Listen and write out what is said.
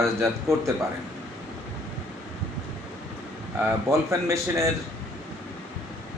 বাজারজাত করতে পারেন। বলপেন মেশিনের।